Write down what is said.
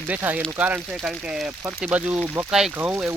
બેઠા છે એનું કારણ છે કારણ કે ફરતી બાજુ મકાઈ, ઘઉં એવું.